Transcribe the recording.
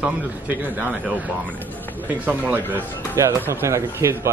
I'm just taking it down a hill, bombing it. I think something more like this. Yeah, that's what I'm saying, like a kid's bike.